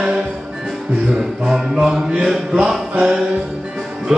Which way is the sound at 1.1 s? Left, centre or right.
Centre.